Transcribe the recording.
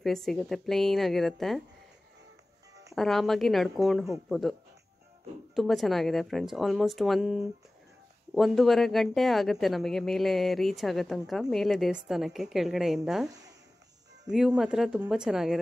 ಸಿಗುತ್ತೆ, ಪ್ಲೇನ್ ಆಗಿರುತ್ತೆ, ಆರಾಮಾಗಿ ನಡ್ಕೊಂಡು ಹೋಗ್ಬೋದು. ತುಂಬ ಚೆನ್ನಾಗಿದೆ ಫ್ರೆಂಡ್ಸ್. ಆಲ್ಮೋಸ್ಟ್ 1.5 ಗಂಟೆ ಆಗುತ್ತೆ ನಮಗೆ ಮೇಲೆ ರೀಚ್ ಆಗೋ ತನಕ, ಮೇಲೆ ದೇವಸ್ಥಾನಕ್ಕೆ ಕೆಳಗಡೆಯಿಂದ. ವ್ಯೂ ಮಾತ್ರ ತುಂಬ ಚೆನ್ನಾಗಿರುತ್ತೆ.